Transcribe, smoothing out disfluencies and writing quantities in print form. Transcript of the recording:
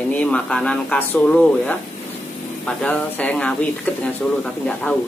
Ini makanan khas Solo ya. Padahal saya Ngawi deket dengan Solo, tapi nggak tahu.